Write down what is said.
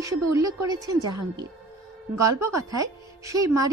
হিসেবে উল্লেখ করেছেন জাহাঙ্গীর। গল্পকথায় সেই।